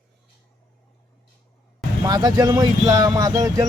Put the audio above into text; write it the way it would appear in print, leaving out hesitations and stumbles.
माझा जन्म इथला, माझा जन्म.